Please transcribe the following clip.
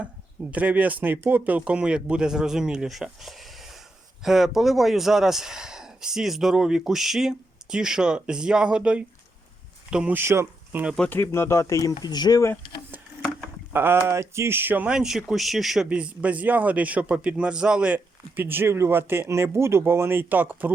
Древесний попіл, кому як буде зрозуміліше. Поливаю зараз всі здорові кущі, ті, що з ягодою, тому що потрібно дати їм підживи. А ті, що менші кущі, що без ягоди, що попідмерзали, підживлювати не буду, бо вони й так.